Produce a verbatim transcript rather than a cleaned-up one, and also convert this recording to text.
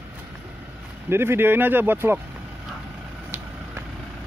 Jadi video ini aja buat vlog.